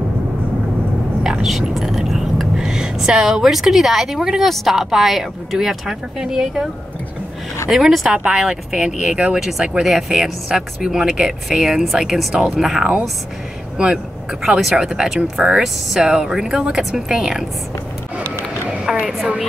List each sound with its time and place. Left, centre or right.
1.2 s whispering: centre
4.5 s speech: centre
7.7 s speech: centre
14.4 s speech: centre
18.7 s a sound: centre